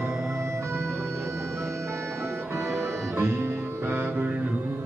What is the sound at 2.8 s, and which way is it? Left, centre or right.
Music, right.